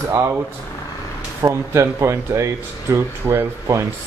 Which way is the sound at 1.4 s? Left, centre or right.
Right.